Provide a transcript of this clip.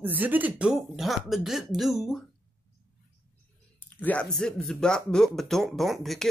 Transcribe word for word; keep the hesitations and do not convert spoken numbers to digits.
Zippity boop, hop, dip, doo. Zip, zip, zip, bop, boop, but don't, don't pick it.